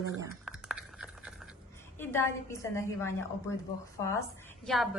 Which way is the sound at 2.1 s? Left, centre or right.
Centre.